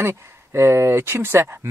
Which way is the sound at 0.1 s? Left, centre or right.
Right.